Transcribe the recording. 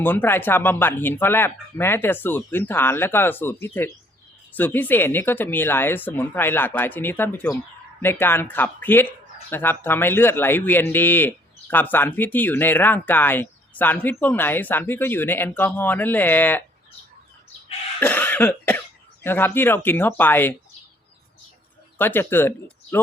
มุนไพรชาบำบัดหินฟ้าแลบแม้แต่สูตรพื้นฐานและก็สูตรพิเศษนี้ก็จะมีหลายสมุนไพรหลากหลายชนิดท่านผู้ชมในการขับพิษนะครับทำให้เลือดไหลเวียนดี ขับสารพิษที่อยู่ในร่างกาย สารพิษพวกไหน สารพิษก็อยู่ในแอลกอฮอล์นั่นแหละ นะครับ ที่เรากินเข้าไป ก็จะเกิดโรค